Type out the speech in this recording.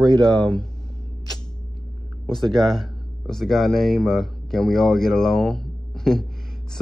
Great, what's the guy name? Can we all get along?